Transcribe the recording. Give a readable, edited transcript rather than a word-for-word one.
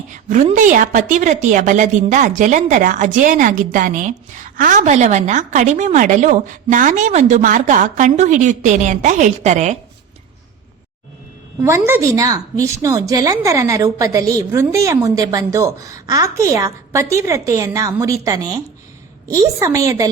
ವೃಂದೆಯ ಪತಿವ್ರತೆಯ ಬಲದಿಂದ ಜಲಂಧರ ಅಜೇಯನಾಗಿದ್ದಾನೆ. ಆ ಬಲವನ್ನ ಕಡಿಮೆ ಮಾಡಲು ನಾನೇ ಒಂದು ಮಾರ್ಗ ಕಂಡುಹಿಡಿಯುತ್ತೇನೆ ಅಂತ ಹೇಳ್ತಾರೆ. ಒಂದು ದಿನ ವಿಷ್ಣು ಜಲಂಧರನ ರೂಪದಲ್ಲಿ ವೃಂದೆಯ ಮುಂದೆ ಬಂದು ಆಕೆಯ ಪತಿವ್ರತೆಯನ್ನ ಮುರಿತಾನೆ. ಈ ಸಮಯದಲ್ಲಿ.